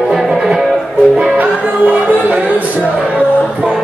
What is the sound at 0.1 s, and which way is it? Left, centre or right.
Music, centre.